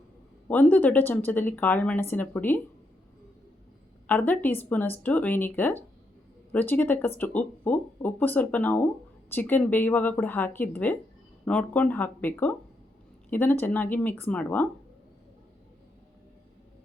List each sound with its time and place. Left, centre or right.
0.4 s speech: centre
4.0 s speech: centre